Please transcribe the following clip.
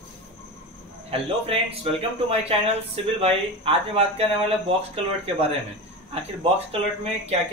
Hello friends, welcome to my channel civil भाई। आज मैं बात करने वाला बॉक्स कलवर्ट के बारे में। आखिर बॉक्स कलवर्ट में क्या क्या